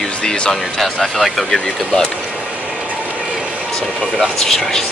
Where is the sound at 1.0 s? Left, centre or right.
Centre.